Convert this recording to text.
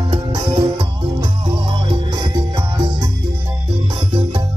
Kanggo nata irigasi.